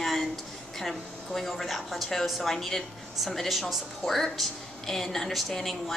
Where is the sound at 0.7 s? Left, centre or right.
Centre.